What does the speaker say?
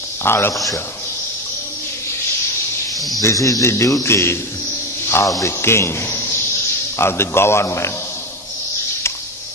Alaksha. This is the duty of the king, of the government.